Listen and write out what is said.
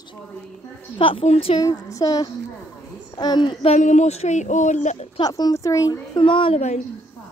Platform 2 to Birmingham Moor Street, or platform 3 for Marylebone.